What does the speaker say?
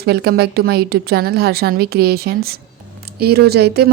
Welcome back to my YouTube channel Harshanvi creations. ఈరోజు అయితే